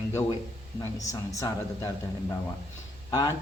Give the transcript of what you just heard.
Gawi ng isang Sara Duterte halimbawa.